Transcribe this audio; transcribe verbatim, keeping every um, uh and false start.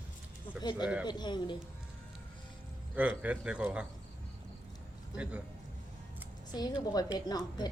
เผ็ดอันนี้เผ็ดแห้งดิ เออเพชรเลยขอครับ เพชรเลย สีคือบ่ค่อยเผ็ดเนาะเผ็ด.